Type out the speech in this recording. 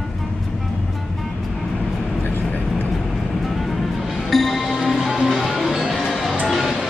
Perfetto.